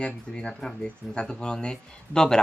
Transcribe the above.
Ja, widzowie, naprawdę jestem zadowolony. Dobra.